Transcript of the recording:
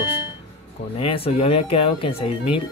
Con eso, yo había quedado que en 6000.